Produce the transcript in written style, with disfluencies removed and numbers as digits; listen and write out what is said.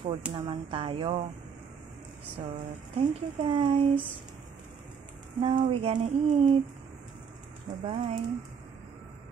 Food naman tayo. So, thank you guys. Now we gonna eat. Bye-bye.